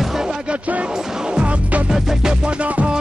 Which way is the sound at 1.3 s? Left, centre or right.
Right.